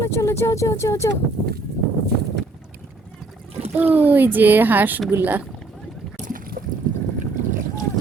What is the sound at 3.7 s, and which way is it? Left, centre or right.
Speech, right.